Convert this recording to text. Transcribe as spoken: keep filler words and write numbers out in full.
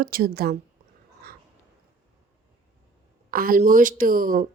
చూద్దాం. ఆల్మోస్ట్.